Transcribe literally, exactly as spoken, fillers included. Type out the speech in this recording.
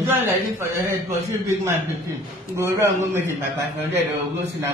Join like this for your head, pursue big man pikin. Go run go meet him papa from there, they go go see.